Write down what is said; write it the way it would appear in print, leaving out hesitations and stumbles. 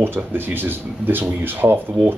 Water. This will use half the water.